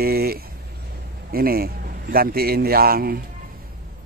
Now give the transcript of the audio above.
Ini gantiin yang.